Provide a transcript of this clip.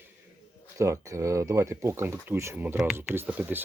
Так, давайте по комплектуючим одразу. 350.